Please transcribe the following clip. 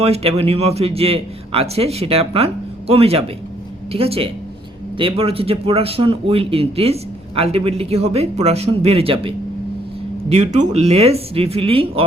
এবং নিউমোফিল যে আছে সেটা আপনার কমে যাবে, ঠিক আছে? তো এরপর হচ্ছে যে production will increase. Ultimately কী হবে? প্রোডাকশন বেড়ে যাবে due to less refilling.